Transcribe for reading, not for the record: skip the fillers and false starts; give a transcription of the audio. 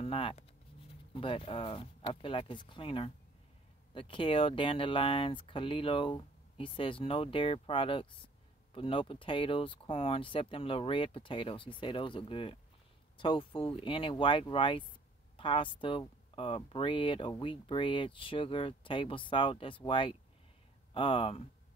Not. But I feel like it's cleaner. The kale, dandelions, Kalilo. He says no dairy products, but no potatoes, corn, except them little red potatoes. He said those are good. Tofu, any white rice, pasta, bread or wheat bread, sugar, table salt, that's white.